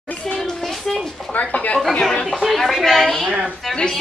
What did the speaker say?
Sing, sing. Mark, you got the camera? Are we ready? Is everybody